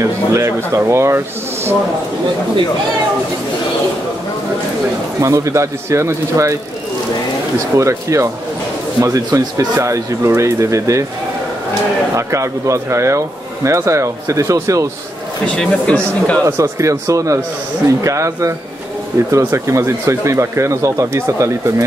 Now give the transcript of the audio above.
Lego Star Wars. Uma novidade esse ano, a gente vai expor aqui, ó, umas edições especiais de Blu-ray e DVD a cargo do Azrael. Né, Azrael? Você deixou os seus... Deixei minhas crianças em casa. As suas criançonas em casa e trouxe aqui umas edições bem bacanas. O Alta Vista tá ali também.